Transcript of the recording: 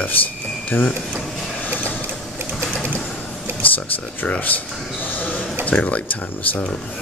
Drifts. Damn it. It sucks that it drifts. So I gotta like time this out.